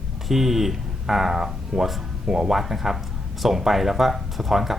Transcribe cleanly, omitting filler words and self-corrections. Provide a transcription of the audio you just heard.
ที่ หัววัดนะครับ ส่งไปแล้วก็สะท้อนกลับ